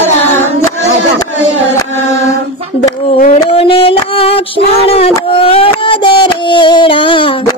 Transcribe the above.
રામ જય જય રામ. દોડો ને લક્ષ્મણ દોડો દરેડા.